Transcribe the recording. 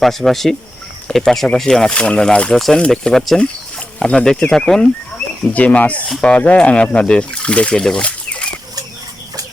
পাশাপাশি আমার সুমন ভাই মাছ ধরছেন, দেখতে পাচ্ছেন। আপনারা দেখতে থাকুন, যে মাছ পাওয়া যায় আমি আপনাদের দেখিয়ে দেব।